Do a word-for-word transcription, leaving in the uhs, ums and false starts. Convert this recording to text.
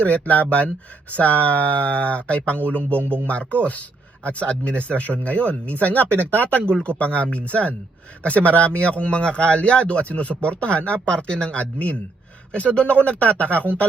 Laban sa kay Pangulong Bongbong Marcos at sa administrasyon ngayon. Minsan nga pinagtatanggol ko pa nga minsan kasi marami akong mga kaalyado at sinusuportahan ang parte ng admin. Kaya so doon ako nagtataka kung